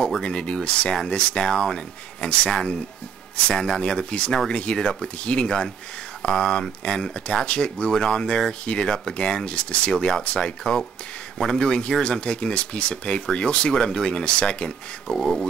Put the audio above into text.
What we're going to do is sand this down and sand down the other piece. Now we're going to heat it up with the heating gun and attach it, glue it on there, heat it up again just to seal the outside coat. What I'm doing here is I'm taking this piece of paper. You'll see what I'm doing in a second, but